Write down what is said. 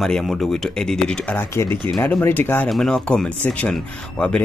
Marĩa mũndũ gwĩtwo Eddie Nderitu arakĩandĩkire na andũ marĩtĩka harĩa mwena wa comment section. Wa mbere.